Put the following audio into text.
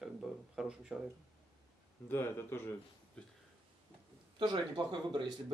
Как бы хорошим человеком. Да, это тоже. То есть Тоже неплохой выбор, если бы.